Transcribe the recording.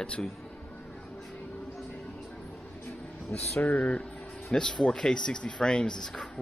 To you. Yes, sir. And this 4K 60 frames is